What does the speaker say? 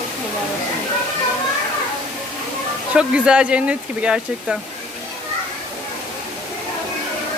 Çok güzel, cennet gibi gerçekten.